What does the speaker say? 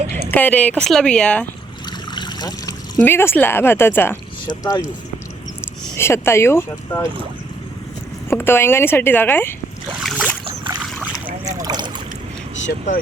काय रे, कसला बिया? बी कसला भाताचा? शतायू. शतायू. शतायू. फक्त वांगणीसाठी जा काय? शतायू.